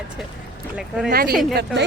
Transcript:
છે, એટલે ઘરે જઈને તો.